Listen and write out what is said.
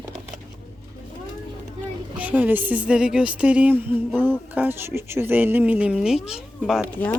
Şöyle sizlere göstereyim. Bu kaç? 350 milimlik badya.